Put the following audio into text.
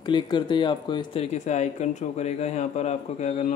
Click करते ही आपको इस तरीके से आइकन शो करेगा। यहाँ पर आपको क्या करना